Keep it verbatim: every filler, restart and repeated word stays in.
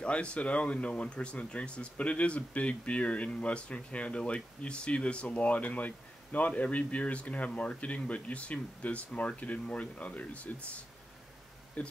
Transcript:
I said I only know one person that drinks this, but it is a big beer in Western Canada. Like, you see this a lot, and like, not every beer is gonna have marketing, but you see this marketed more than others. It's, it's